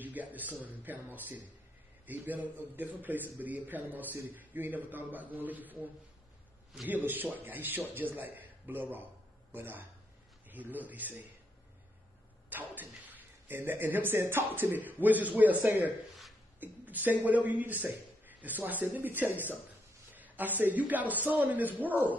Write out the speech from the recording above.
You got this son in Panama City. He been in different places, but he in Panama City. You ain't never thought about going looking for him? And he a little short guy. He's short just like Blood Rock. But he looked, he said, talk to me. And him saying, talk to me, was his way of saying, say whatever you need to say. And so I said, let me tell you something. I said, you got a son in this world.